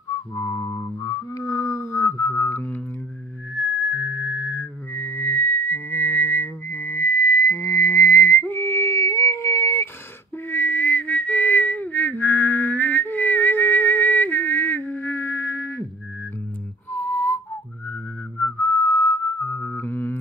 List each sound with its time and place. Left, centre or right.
0.3 s music: left
1.0 s music: left
1.5 s a sound: left
8.0 s whistling: left
10.5 s whistling: left
16.9 s music: left
18.4 s whistling: left
18.9 s a sound: left